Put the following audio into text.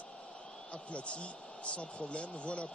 Aplati sans problème. Voilà.